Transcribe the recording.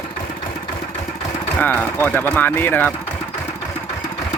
ก็จะประมาณนี้นะครับ